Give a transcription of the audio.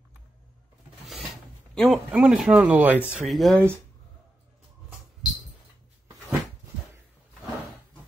You know what? I'm going to turn on the lights for you guys.